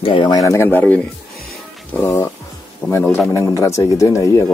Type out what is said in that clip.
Enggak ya, mainannya kan baru ini. Kalau pemain Ultraman yang beneran saya gituin ya iya.